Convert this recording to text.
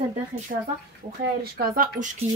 داخل كازا وخارج كازا وشكي.